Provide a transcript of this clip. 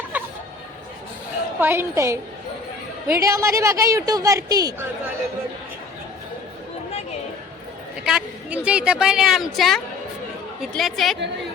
Point आहे. Video मध्ये बघा युट्यूब वरती. काकींच्या इथं पण आहे, आमच्या इथल्याच आहेत.